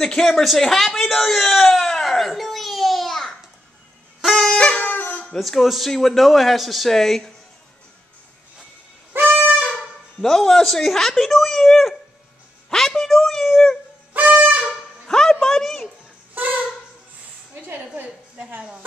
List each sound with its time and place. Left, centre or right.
0.0 s a sound: centre
4.3 s wind instrument: centre
4.6 s wind instrument: left
4.8 s music: left
5.2 s a man's voice: centre
9.3 s wind instrument: right
10.2 s a man's voice: centre
12.6 s a sound: centre
16.3 s a sound: right